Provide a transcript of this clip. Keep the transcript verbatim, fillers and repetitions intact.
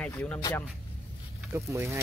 Hai triệu năm trăm. Cúp mười hai.